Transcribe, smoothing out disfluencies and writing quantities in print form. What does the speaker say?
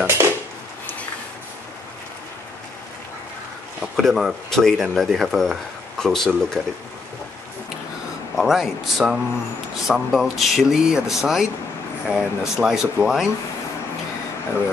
I'll put it on a plate and let you have a closer look at it. Alright, some sambal chili at the side and a slice of lime. And we